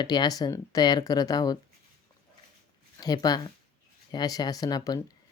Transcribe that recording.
आसन तयार करत आहोत. हे पहा, हे असे आसन आपण.